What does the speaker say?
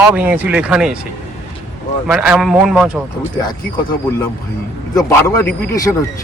ভেঙেছিল এখানে এসে, মানে আমার মন সমর্থক। আমি তো একই কথা বললাম ভাই, এটা বারবার রিপিটেশন হচ্ছে।